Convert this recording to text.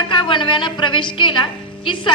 का वणव्यानं प्रवेश केला की.